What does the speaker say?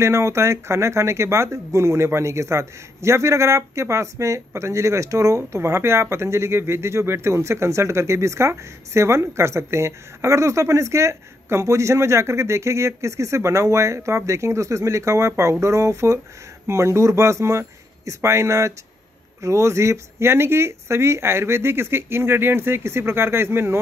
लेना होता है खाना खाने के बाद गुनगुने पानी के साथ, या फिर अगर आपके पास में पतंजलि का स्टोर हो तो वहाँ पे आप पतंजलि के वैद्य जो बैठते हैं उनसे कंसल्ट करके भी इसका सेवन कर सकते हैं। अगर दोस्तों अपन इसके कंपोजिशन में जाकर के देखें कि ये किस किस से बना हुआ है तो आप देखेंगे दोस्तों इसमें लिखा हुआ है पाउडर ऑफ मंडूर भस्म, स्पाइनच, रोज हिप्स, यानी कि सभी आयुर्वेदिक इसके इंग्रेडिएंट्स है। किसी प्रकार का इसमें नॉन